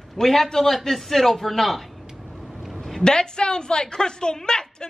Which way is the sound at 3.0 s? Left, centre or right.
Left.